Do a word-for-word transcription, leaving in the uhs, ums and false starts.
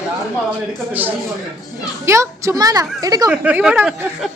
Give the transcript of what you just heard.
യോ ചുമ്മാതാ, എടുക്കും, നീ പോടാ.